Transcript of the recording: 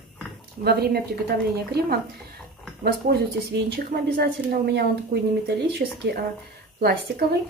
Во время приготовления крема воспользуйтесь венчиком обязательно. У меня он такой не металлический, а пластиковый.